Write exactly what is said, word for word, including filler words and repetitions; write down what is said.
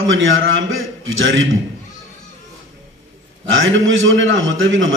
Kama ni harambee tujaribu. Naende mwisho na matevinga.